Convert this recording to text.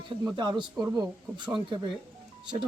খেদমতে আরজ করব খুব সংক্ষেপে। সেটা।